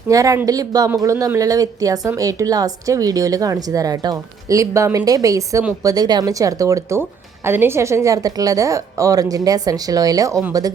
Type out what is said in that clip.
ഞാൻ രണ്ട് ലിപ് ബാമുകളും തമ്മിലുള്ള വ്യത്യാസം ഏറ്റവും ലാസ്റ്റ് വീഡിയോയിൽ കാണിച്ചു തരാം കേട്ടോ. ലിപ് ബാമിന്റെ ബേസ് 30 ഗ്രാം ചേർത്ത് കൊടുത്തു. അതിനുശേഷം ചേർത്തിട്ടുള്ളത് ഓറഞ്ചിന്റെ എസൻഷ്യൽ ഓയിൽ 9.